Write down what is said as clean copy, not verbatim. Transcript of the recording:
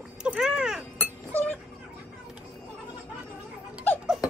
It's hot.